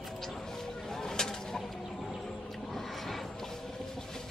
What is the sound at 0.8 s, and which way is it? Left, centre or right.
Vehicle, centre.